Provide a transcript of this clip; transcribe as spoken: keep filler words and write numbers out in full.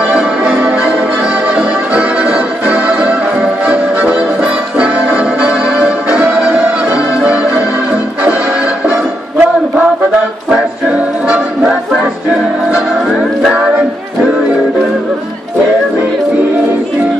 Gonna pop the question, the question, darling, do you do? L E T C.